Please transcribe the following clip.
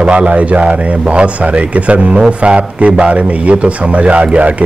सवाल आए जा रहे हैं बहुत सारे कि सर NoFap के बारे में ये तो समझ आ गया कि